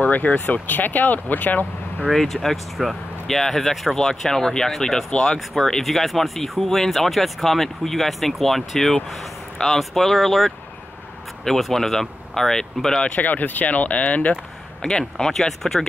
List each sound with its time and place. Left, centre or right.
0.0 s speech: left
2.1 s speech: centre
13.0 s speech: left
14.8 s speech: centre